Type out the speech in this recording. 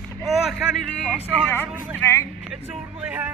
Oh, I can't race. Oh, it's only.